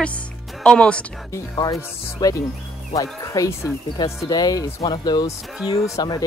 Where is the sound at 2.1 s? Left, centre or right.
Left.